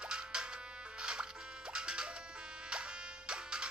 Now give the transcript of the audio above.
(no speech)